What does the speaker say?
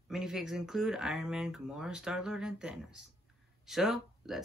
Minifigs include Iron Man, Gamora, Star-Lord, and Thanos. So, let's